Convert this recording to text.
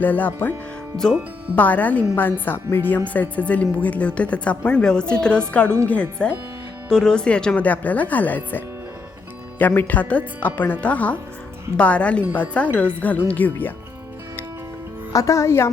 आपल्याला आपण जो 12 लिंबांचा मीडियम साईजचे जे लिंबू घेतले होते त्याचा आपण व्यवस्थित रस काढून घ्यायचा आहे. तो रस याच्यामध्ये आपल्याला घालायचा आहे. या मिठातच आपण आता हा 12 लिंबाचा रस घालून घेऊया. आता या.